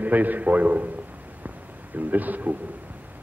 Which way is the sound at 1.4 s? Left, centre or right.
Right.